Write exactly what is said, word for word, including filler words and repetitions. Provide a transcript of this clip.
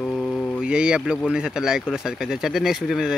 तो यही आप लोग बोलने सकते, लाइक करो, सर्च कर। चलते नेक्स्ट वीडियो में।